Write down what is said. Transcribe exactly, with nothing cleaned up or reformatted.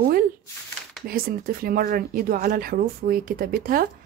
بحيث ان الطفل يمرن ايده على الحروف وكتابتها.